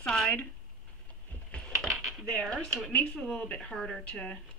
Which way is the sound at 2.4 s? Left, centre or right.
Centre.